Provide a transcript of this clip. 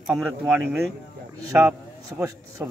अमृतवाणी में साफ स्पष्ट।